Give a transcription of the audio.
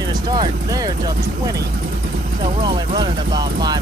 Even start there until 20, so we're only running about 5.